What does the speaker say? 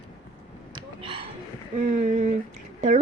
별로.